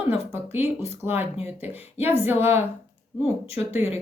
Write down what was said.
навпаки ускладнюєте. Я взяла, ну, 4.